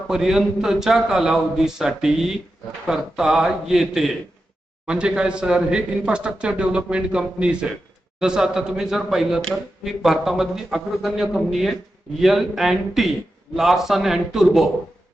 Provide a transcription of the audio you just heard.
पर्यंतच्या कालावधीसाठी करता येते. म्हणजे काय सर? हे infrastructure development companies आहे. जसं आता तुम्ही जर पाहिलं तर एक भारतामधली अग्रगण्य कंपनी आहे L&T, Larsen and Toubro.